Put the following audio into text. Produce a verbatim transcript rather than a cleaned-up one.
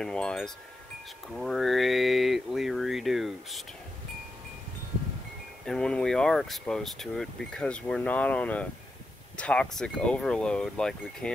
Wise is greatly reduced. And when we are exposed to it, because we're not on a toxic overload like we can.